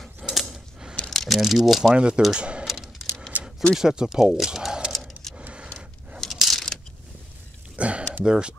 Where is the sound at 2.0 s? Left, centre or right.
Centre.